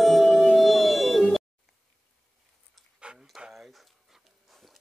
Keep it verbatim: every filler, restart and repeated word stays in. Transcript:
Guys.